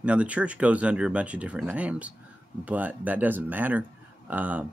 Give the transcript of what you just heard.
Now, the church goes under a bunch of different names, but that doesn't matter.